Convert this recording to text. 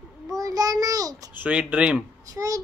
Good night. Sweet dream. Sweet.